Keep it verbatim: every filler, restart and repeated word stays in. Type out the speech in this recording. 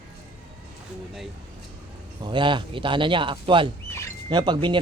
Tunay. Oh, yeah, kita na niya, actual. Ngayon, pag binira